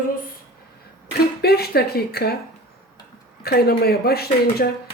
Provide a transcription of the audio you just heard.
45 dakika kaynamaya başlayınca.